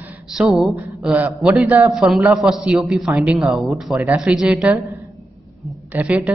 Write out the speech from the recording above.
So what is the formula for COP finding out for a refrigerator?